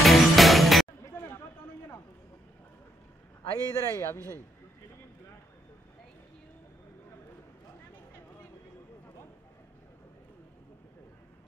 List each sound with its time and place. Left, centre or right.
0.0 s music: centre
3.4 s a man's voice: left